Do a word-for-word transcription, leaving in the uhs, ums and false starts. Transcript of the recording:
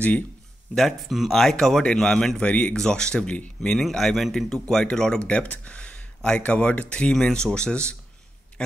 That I covered environment very exhaustively, meaning I went into quite a lot of depth. I covered three main sources.